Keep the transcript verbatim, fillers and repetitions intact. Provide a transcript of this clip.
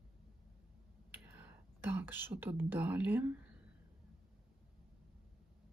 Так, що тут далі?